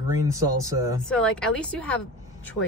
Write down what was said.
Green salsa. So like at least you have choice.